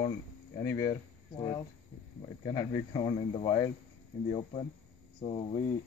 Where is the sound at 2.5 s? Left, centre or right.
Centre.